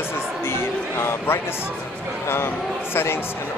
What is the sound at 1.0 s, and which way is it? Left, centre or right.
Speech, left.